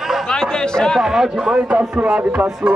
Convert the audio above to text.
Vai deixar. Quer falar de mãe, tá suave, tá suave.